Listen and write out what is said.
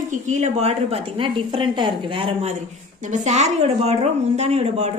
கீழே பார்டர் பார்த்தீங்கன்னா டிஃப்ரெண்ட்டாக இருக்குது, வேற மாதிரி. நம்ம சாரியோட பார்டரும் முந்தானியோட பார்டரும்.